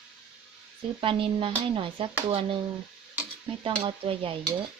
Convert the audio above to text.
ซื้อปลานิลมาให้หน่อยสักตัวหนึ่ง ไม่ต้องเอาตัวใหญ่เยอะ